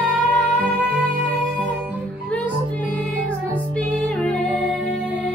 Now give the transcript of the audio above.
Which is my spirit.